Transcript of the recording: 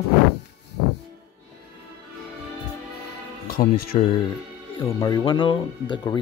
Call Mr. El Marihuano, the gorilla.